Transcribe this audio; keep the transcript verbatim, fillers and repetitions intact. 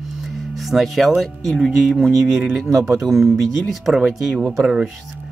Сначала и люди ему не верили, но потом убедились в правоте его пророчеств.